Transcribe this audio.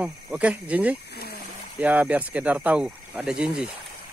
Oke, Jinji? Ya, biar sekedar tahu ada Jinji.